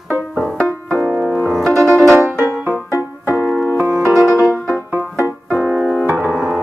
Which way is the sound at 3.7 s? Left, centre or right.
Right.